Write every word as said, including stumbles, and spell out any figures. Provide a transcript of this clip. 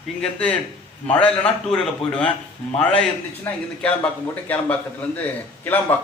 இங்கேருந்து மழை இல்லைன்னா டூ வீலரில் போயிடுவேன். மழை இருந்துச்சுன்னா இங்கேருந்து கேளம்பாக்கம் போட்டு கேளம்பாக்கத்துலேருந்து கிளாம்பாக்கம்.